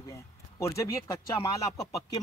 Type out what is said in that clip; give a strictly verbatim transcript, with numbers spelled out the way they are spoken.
हुए हैं। और जब ये कच्चा माल आपका पक्के।